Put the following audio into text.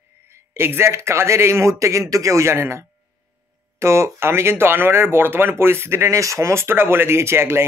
Exact কাদের এই মুহূর্তে কিন্তু কেউ জানে না। তো আমি কিন্তু আনোয়ারের বর্তমান পরিস্থিতিটা নিয়ে সমস্তটা বলে দিয়েছি এক লাইন।